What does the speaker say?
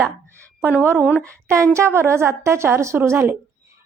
पण वरून त्यांच्यावरच अत्याचार सुरू झाले.